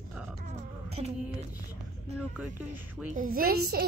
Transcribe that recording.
Oh, yes. Look at this sweet This.